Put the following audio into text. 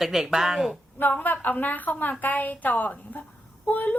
เด็กๆบ้าง ถูกน้องแบบเอาหน้าเข้ามาใกล้จออย่างเงี้ยแบบโอ้ย